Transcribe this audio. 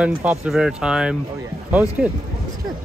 Pops of airtime. Oh yeah. Oh, it's good. It's good.